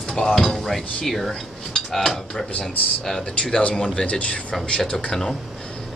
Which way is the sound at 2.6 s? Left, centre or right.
Centre.